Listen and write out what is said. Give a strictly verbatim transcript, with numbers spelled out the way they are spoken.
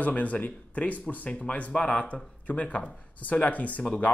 ou menos ali três por cento mais barata que o mercado. Se você olhar aqui em cima do